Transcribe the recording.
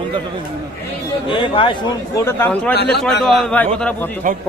এ ভাই শুন, গোটার দাম চড়াই দিলে চড়াই দেওয়া হবে ভাই, কথাটা বুঝি।